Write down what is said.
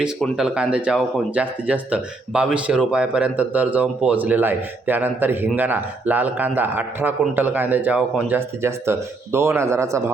20 quintal कांद्याची आवक होऊन जास्तीत जास्त 2200 रुपयापर्यंत दर जाऊन पोहोचलेला आहे. त्यानंतर हिंगणा लाल कांदा 18 क्विंटल कांद्याची आवक होऊन जास्तीत जास्त 2000चा भाव.